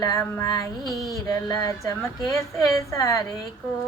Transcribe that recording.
હીરલા ચમકે છે સારે.